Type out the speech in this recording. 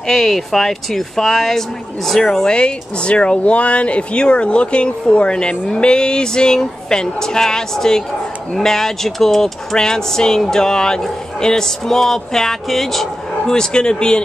A5250801. If you are looking for an amazing, fantastic, magical, prancing dog in a small package who is going to be an